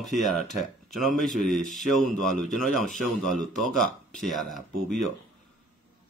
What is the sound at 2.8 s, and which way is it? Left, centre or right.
Speech, left.